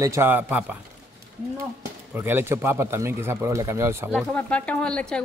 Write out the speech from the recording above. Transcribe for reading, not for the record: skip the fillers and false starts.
Le echa papa. No. Porque él echó papa también, quizás por eso le cambió el sabor. La papa le echa.